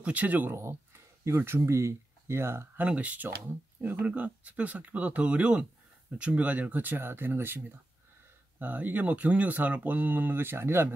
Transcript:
구체적으로 이걸 준비해야 하는 것이죠. 그러니까 스펙 쌓기보다 더 어려운 준비 과정을 거쳐야 되는 것입니다. 이게 뭐 경력사원을 뽑는 것이 아니라면.